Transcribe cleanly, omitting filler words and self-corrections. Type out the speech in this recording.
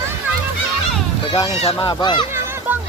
Pegangin sama abang.